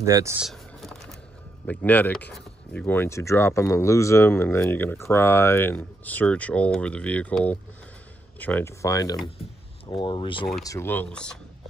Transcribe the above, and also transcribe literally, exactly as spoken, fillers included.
That's magnetic. You're going to drop them and lose them, and then you're gonna cry and search all over the vehicle trying to find them, or resort to Lowe's.